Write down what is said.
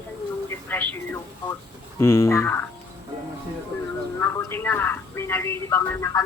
Yung depression, lungkot. Na, mabuti nga, may nalilibangan na kami.